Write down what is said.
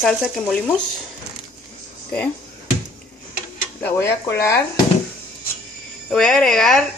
Salsa que molimos. Okay. La voy a colar. Le voy a agregar.